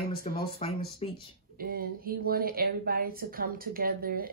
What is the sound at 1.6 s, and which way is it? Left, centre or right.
Speech, right.